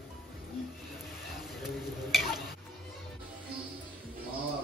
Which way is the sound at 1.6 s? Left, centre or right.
Centre.